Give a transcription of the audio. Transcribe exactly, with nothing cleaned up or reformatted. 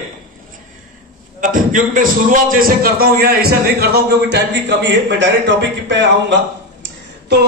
क्योंकि मैं शुरुआत जैसे करता हूं या ऐसा नहीं करता हूं, क्योंकि टाइम की कमी है, मैं डायरेक्ट टॉपिक पे आऊंगा। तो।